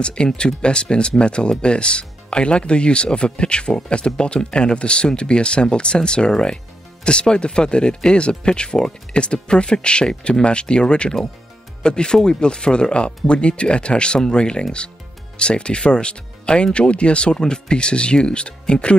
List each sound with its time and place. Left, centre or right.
0.0 s speech: left